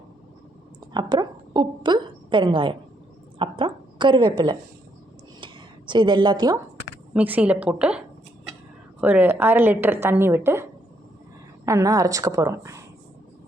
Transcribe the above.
அப்புறம் உப்பு, பெருங்காயம், அப்புறம் கருவேப்பிலை. ஸோ இது எல்லாத்தையும் மிக்சியில் போட்டு ஒரு அரை லிட்டர் தண்ணி விட்டு நல்லா அரைச்சிக்க போகிறோம்.